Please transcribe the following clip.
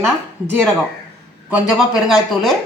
ஜீரகம், கொஞ்சமாக பெருங்காயத்தூள்.